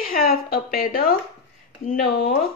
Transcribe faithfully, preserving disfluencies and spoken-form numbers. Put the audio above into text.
Have a pedal? No.